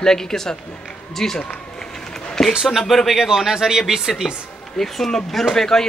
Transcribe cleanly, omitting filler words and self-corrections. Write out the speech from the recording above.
लेगी के साथ में। जी सर। 190 रुपये का गाउन है सर ये, 20 से 30। 190 रुपये का। ये।